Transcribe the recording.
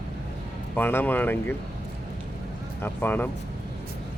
പണമാണെങ്കിൽ ആ പണം.